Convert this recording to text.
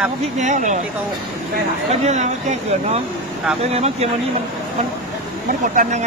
เขาพลิกแพ้เลย ที่เขา แค่นี้นะแจ้งเกิดเนาะ ครับ เป็นไงบ้างเกมวันนี้มันกดดันยังไง